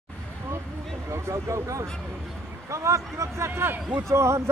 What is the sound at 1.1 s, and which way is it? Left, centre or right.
A man's voice, right.